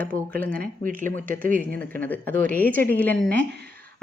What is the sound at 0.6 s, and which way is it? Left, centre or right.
Speech, right.